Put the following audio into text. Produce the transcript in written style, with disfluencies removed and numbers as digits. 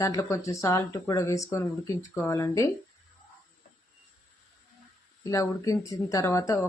దాంట్లో కొంచెం సాల్ట్ కూడా వేసుకొని ఉడికించుకోవాలండి. ఇలా ఉడికించిన తర్వాత.